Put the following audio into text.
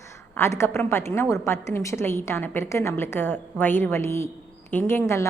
அதுக்கப்புறம் பார்த்திங்கன்னா ஒரு 10 நிமிஷத்தில் ஹீட் ஆன பிறகு நம்மளுக்கு வயிறு வலி எங்கெங்கெல்லாம்.